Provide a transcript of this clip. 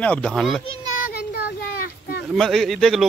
अब धान ले। कितना गंदा हो गया रास्ता। मैं देख लोग।